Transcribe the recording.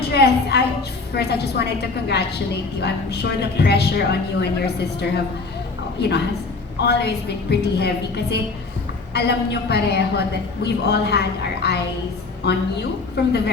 Dress, first I just wanted to congratulate you. I'm sure the pressure on you and your sister has always been pretty heavy kasi alam nyo pareho that we've all had our eyes on you from the very